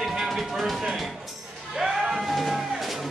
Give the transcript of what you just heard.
Happy birthday.